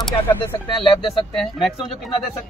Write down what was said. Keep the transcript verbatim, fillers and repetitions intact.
हम क्या कर दे सकते हैं, लेफ्ट दे सकते हैं। मैक्सिमम जो कितना दे सकते